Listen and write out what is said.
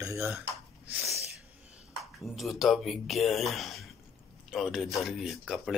पड़ेगा। जूता भीग गया है और इधर ये कपड़े।